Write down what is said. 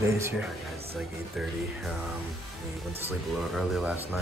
Days here. All right, guys, it's like 8:30. We went to sleep a little early last night.